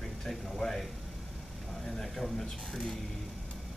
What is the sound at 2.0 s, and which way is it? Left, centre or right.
A man's voice, centre.